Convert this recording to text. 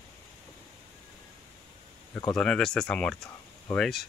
El cotonet este está muerto, ¿lo veis?